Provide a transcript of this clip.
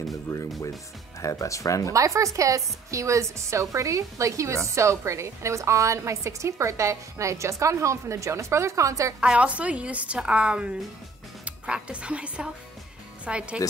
In the room with her best friend. My first kiss, he was so pretty. Like, he was so pretty. And it was on my 16th birthday, and I had just gotten home from the Jonas Brothers concert. I also used to practice on myself. So I'd take